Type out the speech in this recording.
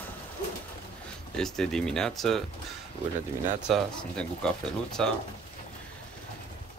Este dimineață, bună dimineața, suntem cu cafeluța.